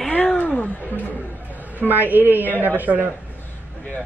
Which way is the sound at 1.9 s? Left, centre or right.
Right.